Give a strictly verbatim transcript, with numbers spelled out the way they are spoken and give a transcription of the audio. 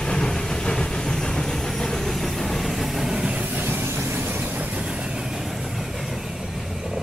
(no speech)